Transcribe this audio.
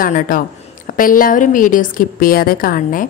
ആണ് കേട്ടോ. അപ്പോൾ എല്ലാവരും വീഡിയോ സ്കിപ്പ് ചെയ്യാതെ കാണണേ.